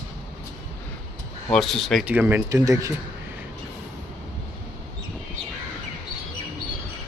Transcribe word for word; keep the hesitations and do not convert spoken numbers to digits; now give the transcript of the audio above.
और सोसाइटी का मेंटेन देखिए।